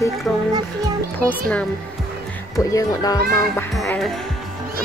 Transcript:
ទីក្រុង Poznan ពួកយើងមកដល់ម៉ោងប្រហែល។